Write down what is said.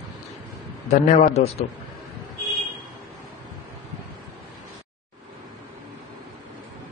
धन्यवाद दोस्तों।